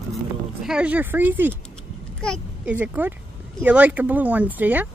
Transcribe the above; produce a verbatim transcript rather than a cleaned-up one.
How's your freezy? Good. Is it good? You like the blue ones, do you?